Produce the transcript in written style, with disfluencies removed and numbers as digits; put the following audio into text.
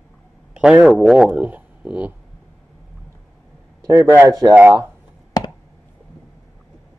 Player worn. Terry Bradshaw.